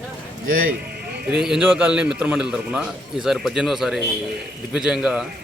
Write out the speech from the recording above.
జై. ఇది NGO colony మిత్రమండలి తరఫున ఈసారి 18వసారి దిగ్విజయంగా.